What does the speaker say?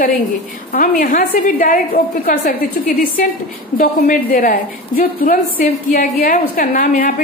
करेंगे। हम यहाँ से भी डायरेक्ट ओपन कर सकते हैं, चूंकि रिसेंट डॉक्यूमेंट दे रहा है, जो तुरंत सेव किया गया है उसका नाम यहाँ पे।